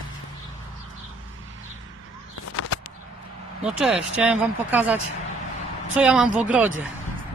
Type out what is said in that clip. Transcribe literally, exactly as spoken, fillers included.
No cześć, chciałem wam pokazać, co ja mam w ogrodzie.